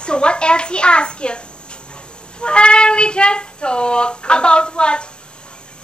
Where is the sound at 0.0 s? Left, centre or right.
Left.